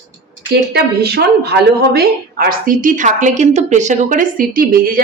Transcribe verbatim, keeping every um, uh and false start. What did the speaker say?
কেকটা ভীষণ ভালো হবে। আর সিটি থাকলে কিন্তু প্রেশার কুকারে সিটি বেজে যাবে।